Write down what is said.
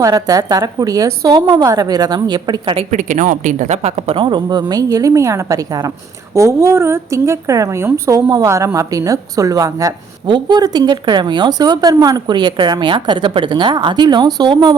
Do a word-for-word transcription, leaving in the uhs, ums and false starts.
வரத்தை தரக்கூடிய சோமவார விரதம் எப்படி கடைபிடிக்கணும் அப்படின்றத பார்க்க போகிறோம். ரொம்பவுமே எளிமையான பரிகாரம். ஒவ்வொரு திங்கட்கிழமையும் சோமவாரம் அப்படின்னு சொல்லுவாங்க. ஒவ்வொரு திங்கட்கிழமையும் சிவபெருமானுக்குரிய கிழமையாக கருதப்படுதுங்க. அதிலும் சோம.